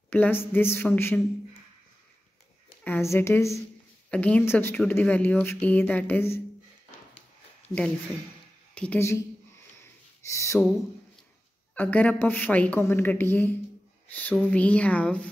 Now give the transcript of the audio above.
Plus this function as it is. Again substitute the value of a, that is del phi. ٹھیک ہے جی۔ سو اگر آپاں phi common کڈھیے، so we have.